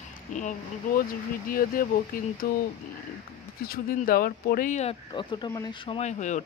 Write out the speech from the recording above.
রোজ video দেব, কিন্তু কিছুদিন দেওয়ার পরেই আর অতটা মানে সময় হয়ে ওঠে।